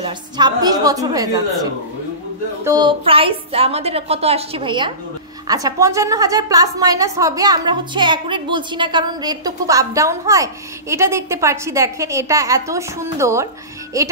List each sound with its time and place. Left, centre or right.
0.0 s a woman's voice: centre